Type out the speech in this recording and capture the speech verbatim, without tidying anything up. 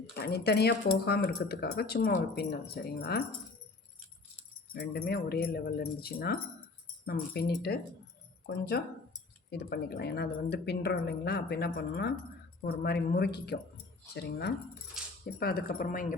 தனித்தனியாக போகாமல் இருக்கிறதுக்காக சும்மா ஒரு பின்னல், சரிங்களா? ரெண்டுமே ஒரே லெவலில் இருந்துச்சுன்னா நம்ம பின்னிட்டு கொஞ்சம் இது பண்ணிக்கலாம். ஏன்னா அது வந்து பின்னுறோம் இல்லைங்களா, அப்போ என்ன பண்ணணும்னா ஒரு மாதிரி முறுக்கிக்கும், சரிங்களா? இப்போ அதுக்கப்புறமா இங்கே.